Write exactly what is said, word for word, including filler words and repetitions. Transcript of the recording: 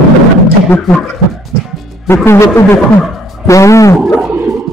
देखो देखो ये तो देखो क्या है।